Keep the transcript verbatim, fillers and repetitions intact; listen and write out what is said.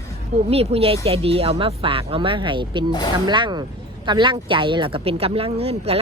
ผู้มีผู้ใหญ่ใจดีเอามาฝากเอามาให้เป็นกำลังกำลังใจแล้วก็เป็นกำลังเงินกำลัง